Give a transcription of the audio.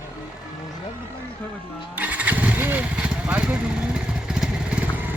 मोगऱ्यात बसला की खंय बसला? बायको.